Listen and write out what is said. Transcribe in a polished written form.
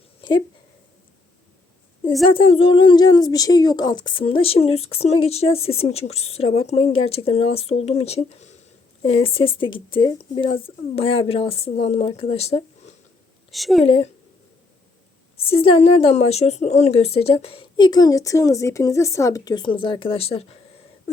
Hep zaten zorlanacağınız bir şey yok alt kısımda. Şimdi üst kısma geçeceğiz. Sesim için kusura bakmayın. Gerçekten rahatsız olduğum için ses de gitti. Biraz bayağı bir rahatsızlandım arkadaşlar. Şöyle sizler nereden başlıyorsunuz onu göstereceğim. İlk önce tığınızı ipinize sabitliyorsunuz arkadaşlar.